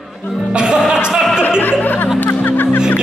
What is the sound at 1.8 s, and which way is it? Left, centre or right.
Music, left.